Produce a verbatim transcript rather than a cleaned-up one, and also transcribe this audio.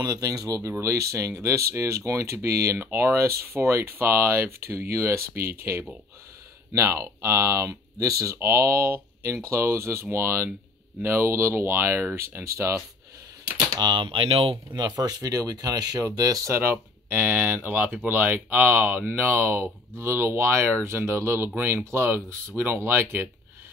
One of the things we'll be releasing, this is going to be an R S four eighty-five to U S B cable. Now, um, this is all enclosed as one, no little wires and stuff. Um, I know in the first video we kinda showed this setup, and a lot of people are like, oh no, the little wires and the little green plugs, we don't like it.